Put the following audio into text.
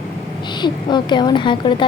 ও কেমন হাঁ করে।